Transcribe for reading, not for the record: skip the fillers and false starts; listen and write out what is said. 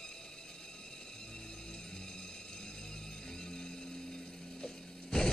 (no speech)